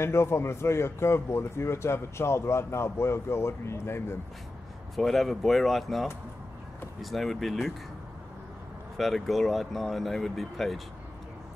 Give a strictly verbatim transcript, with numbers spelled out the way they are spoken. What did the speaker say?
End off, I'm going to throw you a curveball. If you were to have a child right now, boy or girl, what would you name them? If I would have a boy right now, his name would be Luke. If I had a girl right now, her name would be Paige.